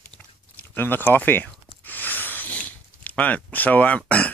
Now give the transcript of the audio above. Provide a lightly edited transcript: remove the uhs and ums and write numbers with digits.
In the coffee. Right, so.